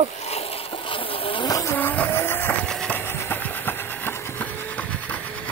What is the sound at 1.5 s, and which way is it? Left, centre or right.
Vehicle, left.